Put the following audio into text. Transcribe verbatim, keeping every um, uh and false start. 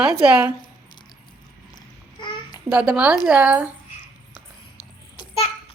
माझा दादा माझा.